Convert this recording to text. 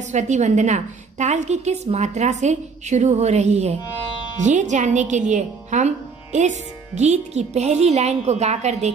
सरस्वती वंदना ताल की किस मात्रा से शुरू हो रही है, ये जानने के लिए हम इस गीत की पहली लाइन को गाकर।